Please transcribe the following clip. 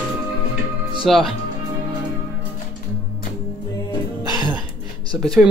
So between